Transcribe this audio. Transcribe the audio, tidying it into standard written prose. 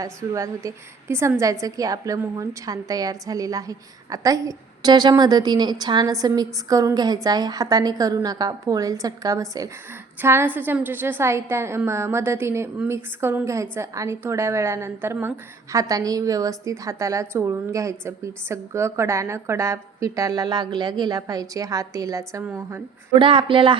सुरुवात होते की समजायचं की आपलं मोहन छान तयार झालेलं आहे. आता चमच्याच्या मदतीने छान असं मिक्स करून घ्यायचं आहे. हाताने करू नका, पोळेल, चटका बसेल. छान असं चमच्याच्या साहित्या मदतीने मिक्स करून घ्यायचं आणि थोड्या वेळानंतर मग हाताने व्यवस्थित हाताला चोळून घ्यायचं. पीठ सगळं कडानं कडा पिठाला लागल्या गेला पाहिजे हा तेलाचं मोहन. एवढा आपल्याला.